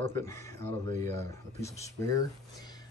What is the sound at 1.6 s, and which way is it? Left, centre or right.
Speech, centre.